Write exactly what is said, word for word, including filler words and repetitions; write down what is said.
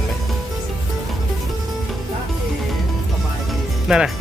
นั่นน่ะ